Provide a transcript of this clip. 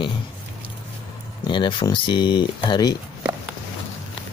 Ini ada fungsi hari.